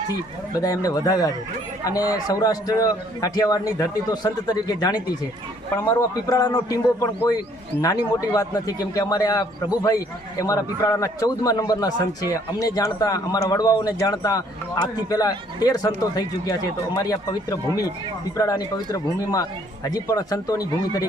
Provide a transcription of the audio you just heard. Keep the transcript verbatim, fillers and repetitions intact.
થી બધા એમને વધાવ્યા છે. અને સૌરાષ્ટ્ર કાઠિયાવાડની ધરતી તો સંત તરીકે જાણીતી છે, પણ અમારો આ પીપરાળાનો ટીંબો પણ કોઈ નાની મોટી વાત નથી, કેમ કે અમારે આ પ્રભુભાઈ એ અમારા પીપરાળાના ચૌદમા નંબરના સંત છે. અમને જાણતા, અમારા વડવાઓને જાણતા આજથી પહેલાં તેર સંતો થઈ ચૂક્યા છે. તો અમારી આ પવિત્ર ભૂમિ, પીપરાળાની પવિત્ર ભૂમિમાં હજી પણ સંતોની ભૂમિ તરીકે.